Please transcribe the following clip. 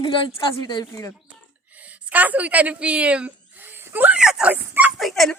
Skasuj ten film. Skasuj ten film! Mówię coś, skasuj ten